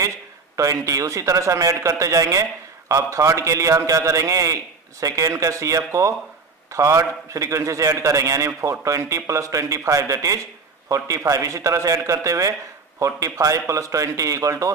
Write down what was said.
is 20। उसी तरह से हम ऐड करते जाएंगे। अब थर्ड के लिए हम क्या करेंगे, सेकेंड का CF को थर्ड फ्रीक्वेंसी से ऐड करेंगे, यानी 20 plus 25 that is 45। इसी तरह से ऐड करते हुए 45 plus 20 equal to